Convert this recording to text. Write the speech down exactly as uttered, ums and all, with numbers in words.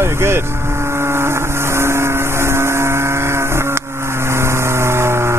Good.